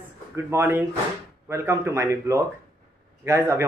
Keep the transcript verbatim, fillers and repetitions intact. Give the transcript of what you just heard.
Good morning, welcome to my new blog. Guys, अभी।